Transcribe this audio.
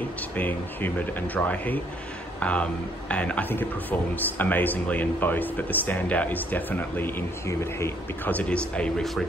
Being humid and dry heat. And I think it performs amazingly in both, but the standout is definitely in humid heat because it is a refrigerator.